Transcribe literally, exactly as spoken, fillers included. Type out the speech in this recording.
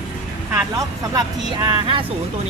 ถาดล็อกสำหรับ ที อาร์ ห้าสิบ ตัว